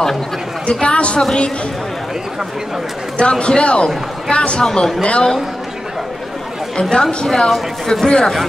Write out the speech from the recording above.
De Kaasfabriek. Dankjewel, Kaashandel Nel. En dankjewel, Verburg.